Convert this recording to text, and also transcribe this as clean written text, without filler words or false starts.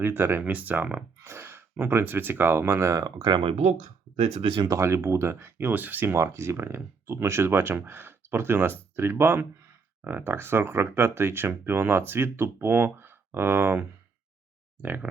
Літери місцями. Ну, в принципі, цікаво. У мене окремий блок, здається, десь він далі буде. І ось всі марки зібрані. Тут ми щось бачимо: спортивна стрільба. Так, 45-й чемпіонат світу по як,